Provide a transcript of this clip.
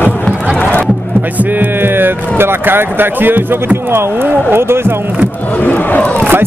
Vai ser, pela cara que tá aqui, o jogo de 1-1 ou 2-1. Faz.